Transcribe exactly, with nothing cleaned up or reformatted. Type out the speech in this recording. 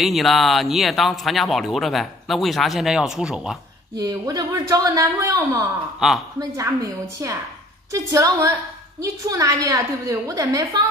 给你了，你也当传家宝留着呗。那为啥现在要出手啊？耶，我这不是找个男朋友吗？啊，他们家没有钱，这结了婚你住哪去啊？对不对？我得买房。